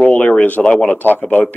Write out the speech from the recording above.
Role areas that I want to talk about.